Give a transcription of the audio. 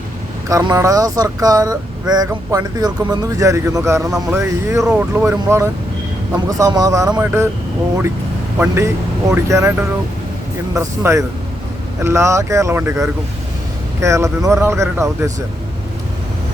കർണാടക സർക്കാർ വേഗം പണി തീർക്കുമെന്ന് വിചാരിക്കുന്നു. കാരണം നമ്മൾ ഈ റോഡിൽ വരുമ്പോഴാണ് നമുക്ക് സമാധാനമായിട്ട് വണ്ടി ഓടിക്കാനായിട്ടൊരു ഇൻട്രസ്റ്റ് ഉണ്ടായത് എല്ലാ കേരള വണ്ടിക്കാർക്കും. കേരളത്തിൽ നിന്ന് വരുന്ന ആൾക്കാരുണ്ടാവും ഉദ്ദേശിച്ചത്.